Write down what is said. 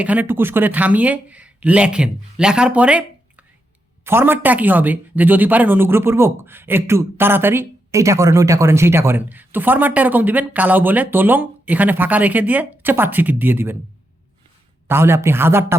এখানে টুকুস করে থামিয়ে লেখেন। লেখার পরে ফরম্যাটটা কি হবে, যে যদি পারেন অনুগ্রহপূর্বক একটু তাড়াতাড়ি এইটা করেন, ওইটা করেন, সেইটা করেন। তো ফরম্যাটটা এরকম দিবেন, কালাও বলে তোলং, এখানে ফাঁকা রেখে দিয়ে চেপাত সিকিট দিয়ে দিবেন। তাহলে আপনি হাজারটা।